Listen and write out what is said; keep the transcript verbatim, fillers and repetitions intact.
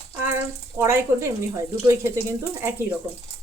আর কড়াই করলে এমনি হয়, দুটোই খেতে কিন্তু একই রকম।